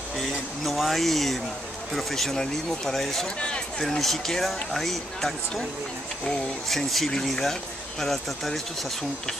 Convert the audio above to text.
No hay profesionalismo para eso, pero ni siquiera hay tacto o sensibilidad para tratar estos asuntos.